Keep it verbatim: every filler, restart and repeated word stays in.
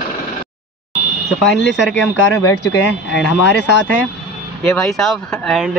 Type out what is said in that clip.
So finally sir के हम car में बैठ चुके हैं एंड हमारे साथ हैं ये भाई साहब एंड।